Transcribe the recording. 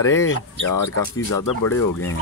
अरे यार काफ़ी ज़्यादा बड़े हो गए हैं।